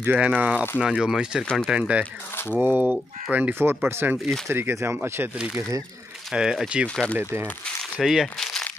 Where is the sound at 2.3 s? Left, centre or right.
Left.